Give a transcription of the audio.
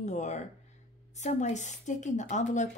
Or some way sticking the envelope